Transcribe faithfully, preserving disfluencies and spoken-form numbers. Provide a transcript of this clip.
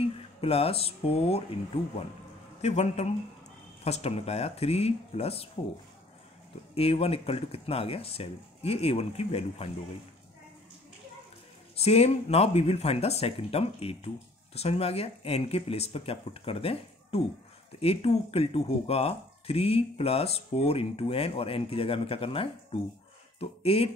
plus four into one. तो ये one term first term निकाला three plus four, तो ए one equal to कितना आ गया सेवन। ये ए वन की वैल्यू फाइंड हो गई। Same now we will find the second term a two. तो समझ में आ गया, एन के प्लेस पर क्या पुट कर दें टू, तो ए two equal to होगा three plus four into n, और एन की जगह हमें क्या करना है टू, तो ए।